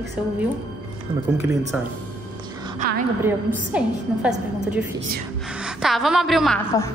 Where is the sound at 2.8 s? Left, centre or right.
Right.